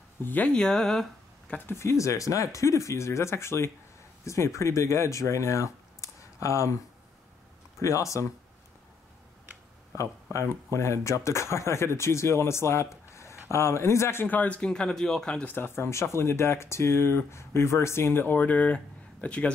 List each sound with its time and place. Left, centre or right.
0.2 s speech: left
0.5 s speech: centre
1.7 s speech: left
7.8 s speech: left
10.3 s speech: left; by 15.4 s centre
15.4 s speech: left
18.2 s speech: left